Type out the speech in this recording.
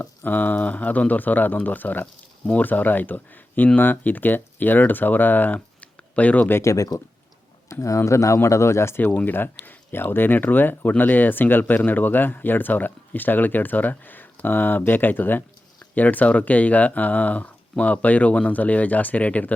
ಅದೊಂದುವರೆ ಸಾವಿರ, ಅದೊಂದುವರೆ ಸಾವಿರ, 3,000 ಆಯಿತು. ಇನ್ನು ಇದಕ್ಕೆ 2,000 ಪೈರು ಬೇಕೇ ಬೇಕು. ಅಂದರೆ ನಾವು ಮಾಡೋದು ಜಾಸ್ತಿ ಹೂವಿನ ಗಿಡ. ಯಾವುದೇ ನೆಟ್ಟರೂ ಒಟ್ಟಿನಲ್ಲಿ ಸಿಂಗಲ್ ಪೈರು ನೆಡುವಾಗ 2,000, ಇಷ್ಟು ಅಗಲಕ್ಕೆ 2,000 ಬೇಕಾಯ್ತದೆ. 2,000ಕ್ಕೆ ಈಗ ಪೈರು ಒಂದೊಂದು ಸಲ ಜಾಸ್ತಿ ರೇಟ್ ಇರ್ತವೆ.